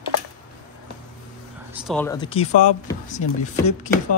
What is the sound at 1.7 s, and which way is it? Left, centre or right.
Speech, centre.